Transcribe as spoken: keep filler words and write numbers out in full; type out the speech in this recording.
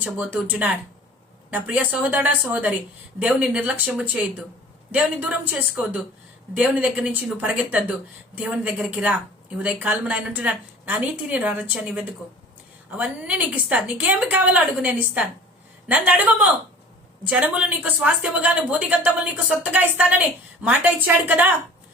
బోతుంటున్నాడు. నా ప్రియ సహోదరా, సహోదరి, దేవుని నిర్లక్ష్యము చేయొద్దు. దేవుని దూరం చేసుకోవద్దు. దేవుని దగ్గర నుంచి నువ్వు పరిగెత్తద్దు. దేవుని దగ్గరికి రా. ఈ ఉదయ కాలమున ఆయన అంటున్నాడు, నా నీతిని, నా రాజ్యాన్ని వెతుకు, అవన్నీ నీకు ఇస్తాను. నీకేమి కావాలో అడుగు, నేను ఇస్తాను. నన్ను అడుగుము, జనములు నీకు స్వాస్థ్యముగాను భూదిగంతములు నీకు సొత్తుగా ఇస్తానని మాట ఇచ్చాడు కదా.